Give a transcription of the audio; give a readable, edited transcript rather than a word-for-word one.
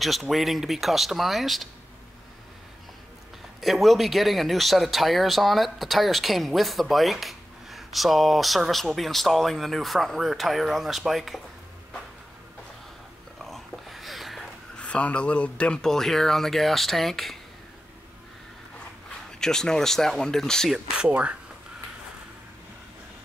Just waiting to be customized. It will be getting a new set of tires on it. The tires came with the bike, so service will be installing the new front and rear tire on this bike. Found a little dimple here on the gas tank. Just noticed that one, didn't see it before.